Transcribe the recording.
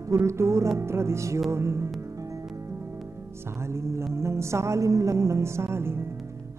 Kultura at tradisyon. Salin lang ng salin lang ng salin.